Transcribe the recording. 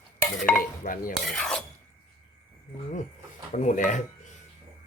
หมุนเละๆ หวานเหนียว มันหมุนแอ